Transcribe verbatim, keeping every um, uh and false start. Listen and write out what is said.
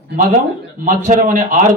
మదం, మత్సరం అనే ఆరు.